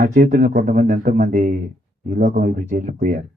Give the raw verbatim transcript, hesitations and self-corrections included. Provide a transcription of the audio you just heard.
నా చేతులను కొంతమంది ఎంతోమంది ఈ లోకం వైపు వెళ్ళిపోయారు.